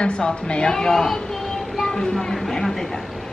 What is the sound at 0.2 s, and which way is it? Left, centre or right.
A woman's voice, left.